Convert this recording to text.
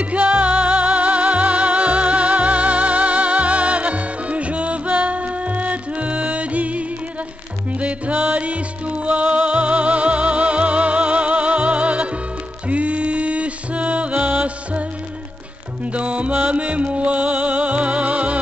Cœur. Je vais te dire des tas d'histoires. Tu seras seul dans ma mémoire.